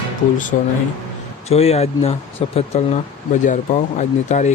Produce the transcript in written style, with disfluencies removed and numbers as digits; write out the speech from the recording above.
ભૂલશો નહીં. જોઈએ આજના સફેદ તલના બજાર ભાવ. આજની તારીખ.